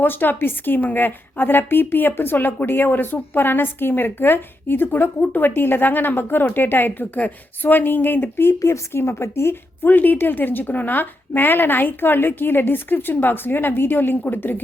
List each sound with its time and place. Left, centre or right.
0.0 s a woman's voice: left
8.5 s a woman's voice: left